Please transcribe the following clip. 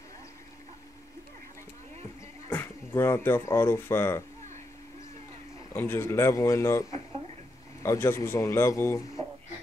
Grand Theft Auto 5. I'm just leveling up. I just was on level.